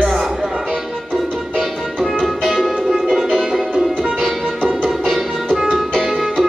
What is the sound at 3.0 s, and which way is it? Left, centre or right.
Music, centre.